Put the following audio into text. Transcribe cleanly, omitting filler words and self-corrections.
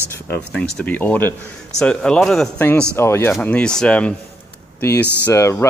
Of things to be ordered. So a lot of the things, oh yeah, and these.